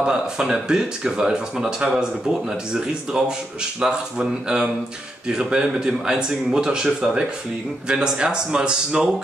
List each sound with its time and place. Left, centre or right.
0.0 s a man's voice: centre